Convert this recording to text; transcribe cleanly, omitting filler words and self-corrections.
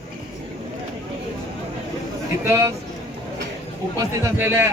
इथं उपस्थित असलेल्या.